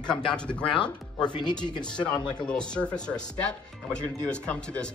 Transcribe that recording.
Come down to the ground, or if you need to, you can sit on like a little surface or a step. And what you're gonna do is come to this.